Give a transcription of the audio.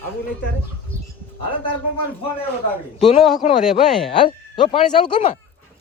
આવું નહીં તારે? હાલે, તારા પપ્પાનો ફોન આવ્યો તારી. તું નો હકણો રે ભાઈ. હાલ તો પાણી ચાલુ કર માં.